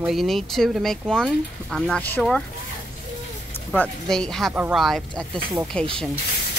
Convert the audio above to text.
Where you need two to make one, I'm not sure. But they have arrived at this location.